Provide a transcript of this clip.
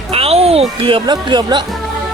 เอาเกือบแล้วเกือบแล้ว